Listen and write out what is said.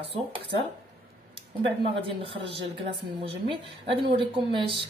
راسو أكثر. ومن بعد ما غادي نخرج ال glace من المجمد غادي نوريكم.